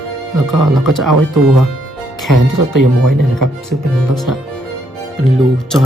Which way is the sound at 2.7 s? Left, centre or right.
Right.